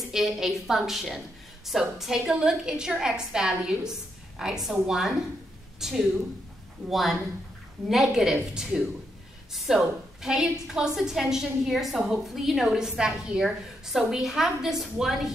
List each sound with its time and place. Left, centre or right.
0.1 s a woman's voice: centre